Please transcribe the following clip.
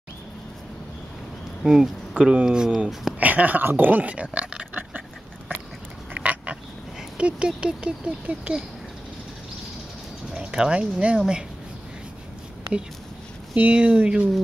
うん、くるー。あ、ゴンって。けけけけけけけ。お前かわいいな、お前。よいしょ。よいしょ。